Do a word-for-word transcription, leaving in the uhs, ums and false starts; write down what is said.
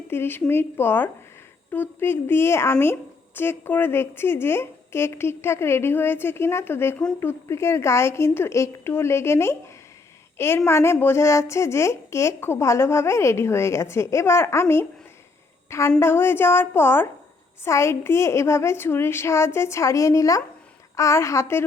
তিরিশ মিনিট পর টুথপিক দিয়ে আমি চেক করে দেখছি যে কেক ঠিকঠাক রেডি হয়েছে কি না। তো দেখুন, টুথপিকের গায়ে কিন্তু একটুও লেগে নেই। এর মানে বোঝা যাচ্ছে যে কেক খুব ভালোভাবে রেডি হয়ে গেছে। এবার আমি ঠান্ডা হয়ে যাওয়ার পর সাইড দিয়ে এভাবে ছুরির সাহায্যে ছাড়িয়ে নিলাম আর হাতের।